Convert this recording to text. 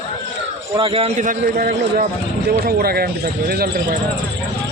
ওরা গ্যারান্টি থাকবে এই পায়রাগুলো যা দেবো সব ওরা গ্যারান্টি থাকবে, রেজাল্টের পায়রা আছে।